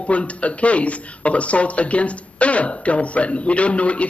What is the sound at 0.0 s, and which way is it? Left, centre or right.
Speech, left.